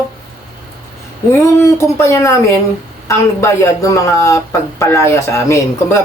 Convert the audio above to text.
Yung kumpanya namin ang nagbayad ng mga pagpalaya sa amin. Kumbaga,